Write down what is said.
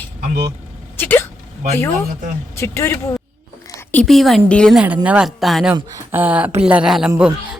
അമ്പോ. ചിട്ടു, അയ്യോ ചിട്ടു ഒരു പൂ. ഇപ്പം ഈ വണ്ടിയിൽ നടന്ന വർത്താനം, പിള്ളേരെ അലമ്പും.